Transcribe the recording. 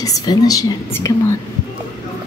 Just finish it. Come on.